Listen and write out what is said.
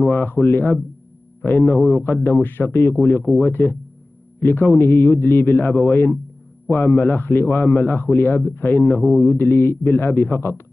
وأخ لأب فإنه يقدم الشقيق لقوته لكونه يدلي بالأبوين، وأما الأخ لأب فإنه يدلي بالأب فقط.